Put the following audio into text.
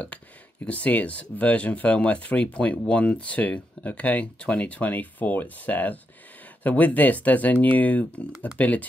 You can see it's version firmware 3.12, okay, 2024 it says. So with this, there's a new ability.